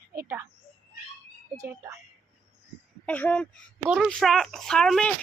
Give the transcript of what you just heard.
এটা, এই যে এটা। এখন গরুর ফার্মে।